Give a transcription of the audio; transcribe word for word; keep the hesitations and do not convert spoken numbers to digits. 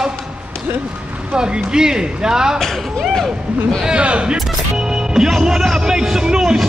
Fucking get it, dog. Yo, what up? Make some noise.